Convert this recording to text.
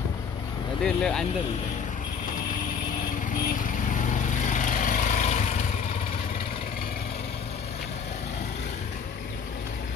Ade le ain dar.